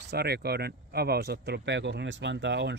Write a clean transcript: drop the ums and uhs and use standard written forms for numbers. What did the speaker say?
Sarjakauden avausottelu PK Vantaa on.